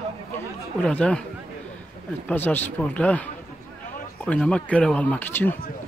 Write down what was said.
Burada evet, Pazarspor'da oynamak, görev almak için.